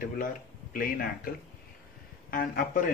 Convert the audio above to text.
Mandibular plane angle and upper